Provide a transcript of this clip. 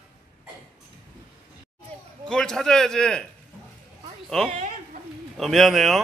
그걸 찾아야지. 어? 미안해요.